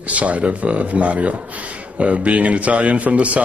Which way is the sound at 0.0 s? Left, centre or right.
Right.